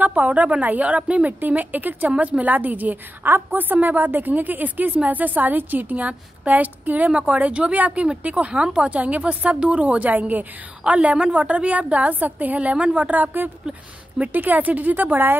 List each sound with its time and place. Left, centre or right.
0.0 s a woman's voice: right